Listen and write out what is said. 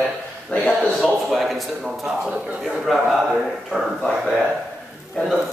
They got this Volkswagen sitting on top of it. If you ever drive by there, it turns like that. And the